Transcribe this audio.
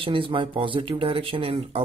Is my positive direction and